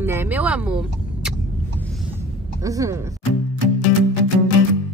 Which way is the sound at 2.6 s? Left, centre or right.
Centre.